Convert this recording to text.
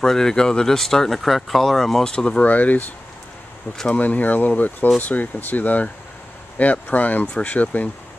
Ready to go. They're just starting to crack color on most of the varieties. We'll come in here a little bit closer. You can see they're at prime for shipping.